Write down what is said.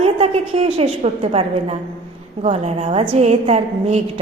তাকে খেয়ে শেষ করতে পারবে না। গলার আওয়াজে তার মেঘ।